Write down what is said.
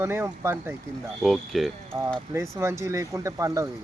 పంటాయి కింద. Okay. Place మంచి లేకుంటే పండవు.